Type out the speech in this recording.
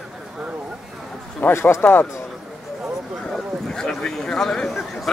Máš chlastat.